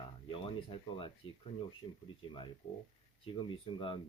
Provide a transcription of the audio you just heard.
영원히 살 것 같이 큰 욕심 부리지 말고 지금 이 순간.